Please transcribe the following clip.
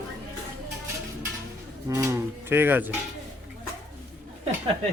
ঠিক আছে।